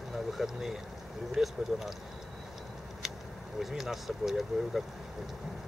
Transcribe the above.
На выходные. Говорю, в лес пойду, она: возьми нас с собой. Я говорю, так.